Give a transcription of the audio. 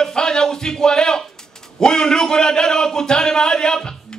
Fanya usiku wa leo huyu ndugu na dada wakutane mahali hapa.